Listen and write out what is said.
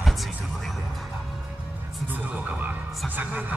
いついたのであった。鶴岡は境川。